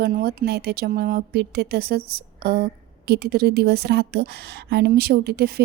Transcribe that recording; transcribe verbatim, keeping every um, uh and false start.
बनवत नाही, त्याच्यामुळे मग पीठ ते तसंच कितीतरी दिवस राहतं आणि मग शेवटी ते फे.